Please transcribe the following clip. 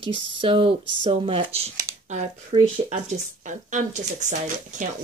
Thank you so, so much. I appreciate, I'm just excited. I can't